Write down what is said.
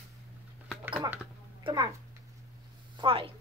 Come on. Come on. Fly.